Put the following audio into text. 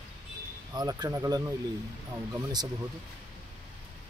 ಆ ಲಕ್ಷಣಗಳನ್ನು ಇಲ್ಲಿ ನಾವು ಗಮನಿಸಬಹುದು.